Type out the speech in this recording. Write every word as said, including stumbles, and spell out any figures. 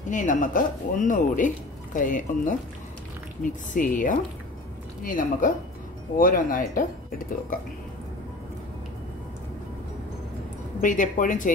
ഇനി നമുക്ക് ഒന്നുകൂടി കൈ ഒന്ന് മിക്സ് ചെയ്യാം. ഇനി നമുക്ക് ഓരോന്നായിട്ട് എടുത്തു വെക്കാം. അപ്പോൾ ഇതെപ്പോഴും.